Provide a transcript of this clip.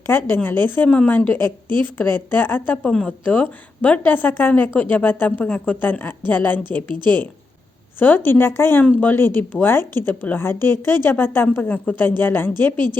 Dengan lesen memandu aktif kereta ataupun motor berdasarkan rekod Jabatan Pengangkutan Jalan JPJ. So, tindakan yang boleh dibuat, kita perlu hadir ke Jabatan Pengangkutan Jalan JPJ.